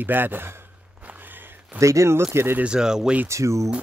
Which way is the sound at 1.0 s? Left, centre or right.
Right.